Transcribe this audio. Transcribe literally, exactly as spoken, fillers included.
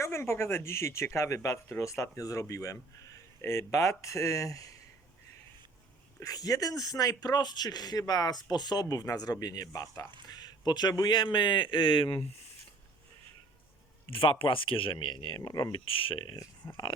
Chciałbym pokazać dzisiaj ciekawy bat, który ostatnio zrobiłem. Bat, jeden z najprostszych chyba sposobów na zrobienie bata. Potrzebujemy ym, dwa płaskie rzemienie, mogą być trzy, ale